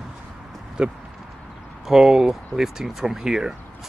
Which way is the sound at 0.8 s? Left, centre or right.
Centre.